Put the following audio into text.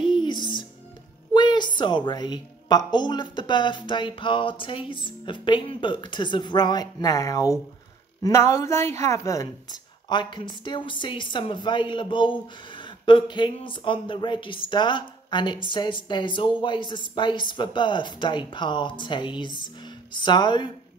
We're sorry, but all of the birthday parties have been booked as of right now. No, they haven't. I can still see some available bookings on the register and it says there's always a space for birthday parties. So,